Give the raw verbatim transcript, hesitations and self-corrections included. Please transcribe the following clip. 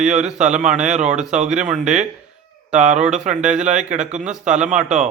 ഒരു സ്ഥലമാണ്. റോഡ് സൗകര്യമുണ്ട്. ടാർ റോഡ് ഫ്രണ്ടേജിലായി കിടക്കുന്ന സ്ഥലമാട്ടോ.